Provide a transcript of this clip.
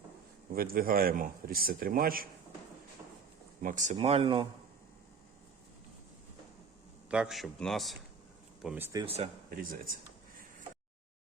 Видвигаємо різцетримач максимально так, щоб у нас помістився різець.